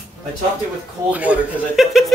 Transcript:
I topped it with cold water because I thought.